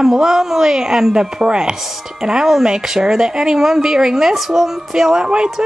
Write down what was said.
I'm lonely and depressed, and I will make sure that anyone viewing this will feel that way too.